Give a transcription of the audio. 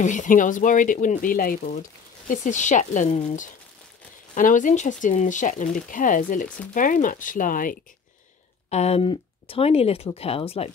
Everything. I was worried it wouldn't be labelled. This is Shetland. And I was interested in the Shetland because it looks very much like tiny little curls, like